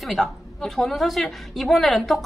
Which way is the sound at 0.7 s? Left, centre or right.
Centre.